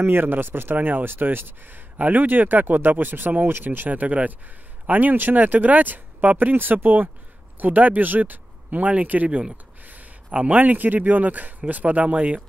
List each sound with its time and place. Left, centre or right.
0.0 s a man's voice: right